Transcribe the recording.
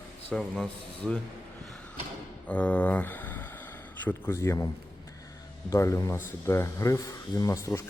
Це в нас з швидкоз'ємом. Далі у нас іде гриф, він у нас трошки.